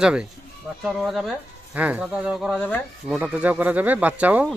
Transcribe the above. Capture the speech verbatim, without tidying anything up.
যাবে। বাচ্চা নেওয়া যাবে। হ্যাঁ। মোটা তাজা করা যাবে। মোটা তাজাও করা যাবে, বাচ্চাও।